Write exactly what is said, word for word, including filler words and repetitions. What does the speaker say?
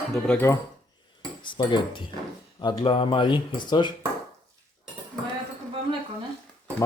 Dobrego spaghetti. A dla Mai jest coś? No ja to chyba mleko, nie?